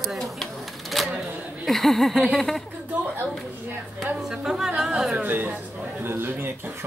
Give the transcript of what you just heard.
C'est pas mal, hein. En fait, le lumière qui.